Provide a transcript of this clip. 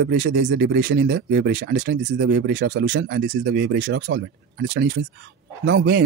Pressure, there is a depression in the vapor pressure. Understand, this is the vapor pressure of solution and this is the vapor pressure of solvent. Understand, students? Now when